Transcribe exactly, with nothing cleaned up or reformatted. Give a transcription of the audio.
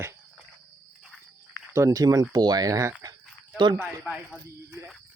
ต้นที่มันป่วยนะฮะ ต้น ใบใบเขาดีอยู่แล้ว